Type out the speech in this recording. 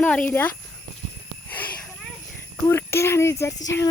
അറിയില്ല, കുറുക്കനാണ് വിചാരിച്ചിട്ടാണ്.